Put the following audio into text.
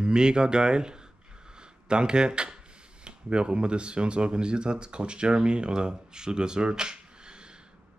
Mega geil. Danke, wer auch immer das für uns organisiert hat, Coach Jeremy oder Stuttgart Surge.